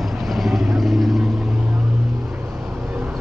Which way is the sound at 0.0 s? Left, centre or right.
Centre.